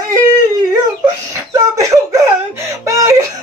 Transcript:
Iyo. Sabi ko kan,